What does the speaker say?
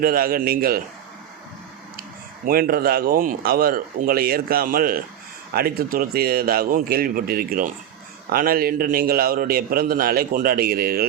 நீங்கள் முயன்றதாகவும் அவர் உங்களை ஏற்காமல் அடித்து துரத்தியதாகவும் கேள்விப்பட்டிருக்கிறோம். ஆனால் இன்று நீங்கள் அவருடைய பிறந்த நாளை கொண்டாடுகிறீர்கள்.